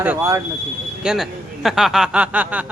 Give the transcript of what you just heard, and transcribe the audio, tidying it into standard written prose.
વાળ નથી. કેને?